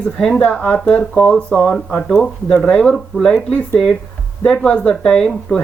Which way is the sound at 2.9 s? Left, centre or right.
Centre.